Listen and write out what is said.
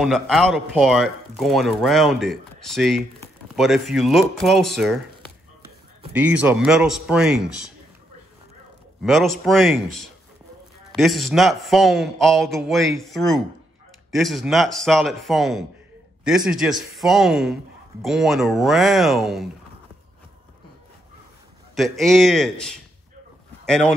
On the outer part going around it, see? But if you look closer, these are metal springs. Metal springs. This is not foam all the way through. This is not solid foam. This is just foam going around the edge. And on